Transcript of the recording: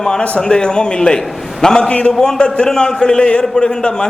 சந்தேகமும் இல்லை. நமக்கு இது போன்ற திருநாட்களிலே ஏற்படுகின்ற